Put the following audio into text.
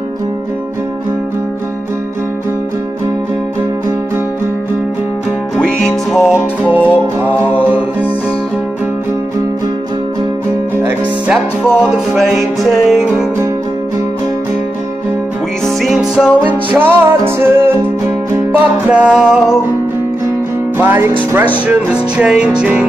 We talked for hours, except for the fainting. We seemed so enchanted, but now my expression is changing.